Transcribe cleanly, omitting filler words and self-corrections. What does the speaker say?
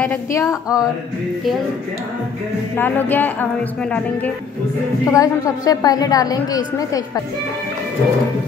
रख दिया और तेल लाल हो गया है। अब हम इसमें डालेंगे, तो गाइस हम सबसे पहले डालेंगे इसमें तेज़पत्ता।